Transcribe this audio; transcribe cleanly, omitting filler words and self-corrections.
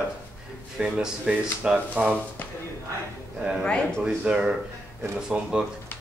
Famousface.com, and I believe they're in the phone book.